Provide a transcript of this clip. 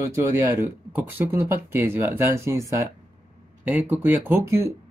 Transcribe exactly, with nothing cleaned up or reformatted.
徴である黒色のパッケージは斬新さ、英国や高級。